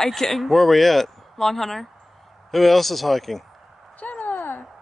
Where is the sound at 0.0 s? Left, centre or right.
Centre.